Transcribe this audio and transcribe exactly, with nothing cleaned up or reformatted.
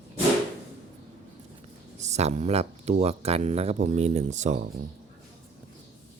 สำหรับตัวกันนะครับผมมี หนึ่ง สอง